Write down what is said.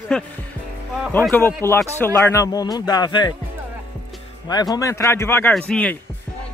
Como que eu vou pular com o celular na mão? Não dá, velho. Mas vamos entrar devagarzinho aí.